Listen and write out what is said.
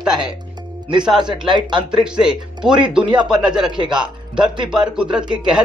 है। निसार सैटेलाइट अंतरिक्ष से पूरी दुनिया पर नजर रखेगा। धरती पर कुदरत के कहर।